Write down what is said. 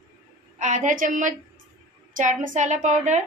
आधा चम्मच चाट मसाला पाउडर।